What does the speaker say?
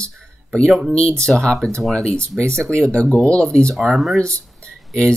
But you don't need to hop into one of these. Basically, the goal of these armors is